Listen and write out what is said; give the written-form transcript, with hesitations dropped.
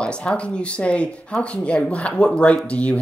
How can you say, what right do you